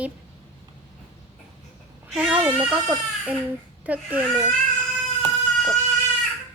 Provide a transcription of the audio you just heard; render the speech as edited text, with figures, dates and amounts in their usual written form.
ให้ครับผมแล้วก็กด enter game เลย กด